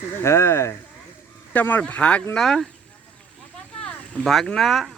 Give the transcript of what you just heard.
হ্যাঁ, আমার ভাগনা। ভাগনা।